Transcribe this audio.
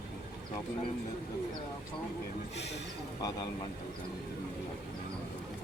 Problem ఏం లేదు కదా మీకేమి? పాదాల మంటలు కానీ తిమ్మిర్లు కానీ ఏమైనా?